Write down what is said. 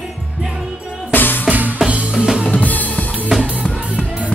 Quero dançar.